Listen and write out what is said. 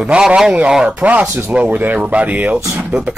Not only are our prices lower than everybody else, but